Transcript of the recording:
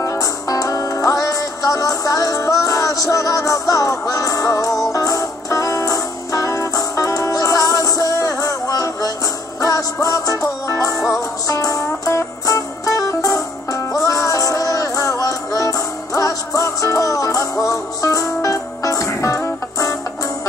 I ain't got no dollars, but I sure got a long way to go. Yes, I sit here wondering, matchbox full of my clothes. Well, I sit here wondering, matchbox full of my clothes.